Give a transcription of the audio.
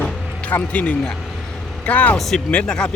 ถ้ำที่หนึ่งอ่ะ 90 เมตรนะครับ